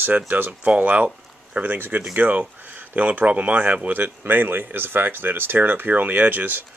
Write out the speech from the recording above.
Said, doesn't fall out. Everything's good to go. The only problem I have with it, mainly, is the fact that it's tearing up here on the edges.